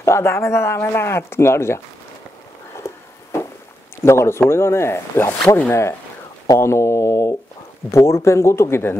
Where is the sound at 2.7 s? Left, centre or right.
Left.